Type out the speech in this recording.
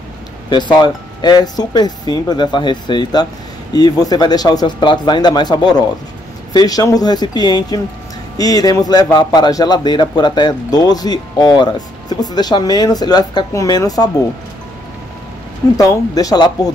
Pessoal, é super simples essa receita e você vai deixar os seus pratos ainda mais saborosos. Fechamos o recipiente e iremos levar para a geladeira por até 12 horas. Se você deixar menos, ele vai ficar com menos sabor. Então, deixa lá por